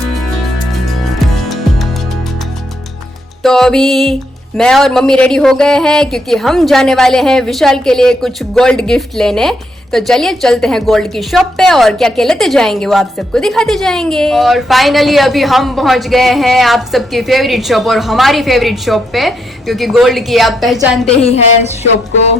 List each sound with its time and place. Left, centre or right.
1.5 s music: centre
3.4 s music: centre
4.5 s a man's voice: centre
21.2 s a woman's voice: left